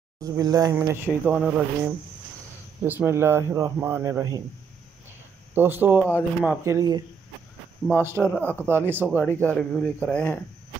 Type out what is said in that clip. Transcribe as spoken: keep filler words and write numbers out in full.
बिस्मिल्लाहिर्रहमानिर्रहीम। दोस्तों, आज हम आपके लिए मास्टर इकतालीस सौ गाड़ी का रिव्यू लेकर आए हैं।